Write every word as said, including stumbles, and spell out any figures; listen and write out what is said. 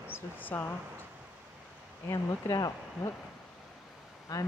So soft. And look it out. Look. I'm